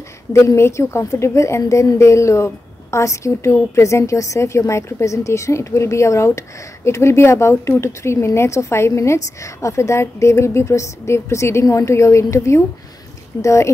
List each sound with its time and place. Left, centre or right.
0.3 s a woman's voice: left